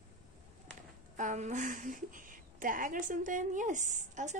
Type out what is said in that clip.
Bag or something. Yes, also.